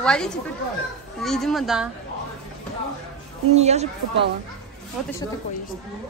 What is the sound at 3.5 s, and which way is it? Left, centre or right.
Speech, centre.